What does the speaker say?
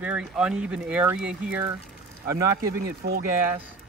Very uneven area here. I'm not giving it full gas.